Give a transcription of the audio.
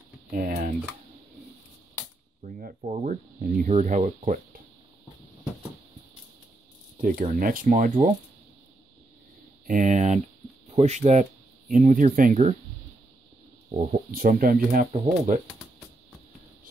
And bring that forward, and you heard how it clicked. Take our next module and push that in with your finger, or sometimes you have to hold it.